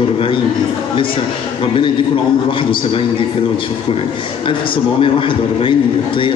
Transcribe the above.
41، لسه ربنا يديكم العمر 71 دي كده ونشوفكم يعني. 1741 القبطية.